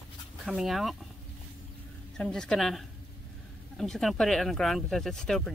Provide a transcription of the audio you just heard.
Coming out. So I'm just gonna put it on the ground because it's still